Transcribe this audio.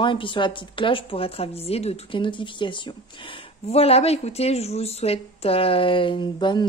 Et puis sur la petite cloche pour être avisé de toutes les notifications. Voilà, bah écoutez, je vous souhaite une bonne